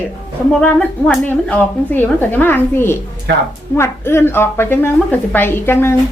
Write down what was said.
สมมติว่ามันงวดนี้มันออกจังซี่ มันก็จะมาจังซี่ ครับ งวดอื่นออกไปจังนึงมันก็สิไปอีกจังนึง